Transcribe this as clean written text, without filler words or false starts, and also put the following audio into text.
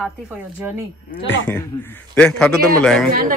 For your journey. दे थादो दोनबालाय।